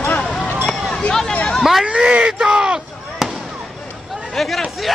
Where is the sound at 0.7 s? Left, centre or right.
Centre.